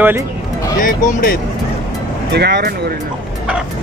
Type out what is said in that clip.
वाली? हे कोंबडे आहेत. हे गावरान ओरिजिनल.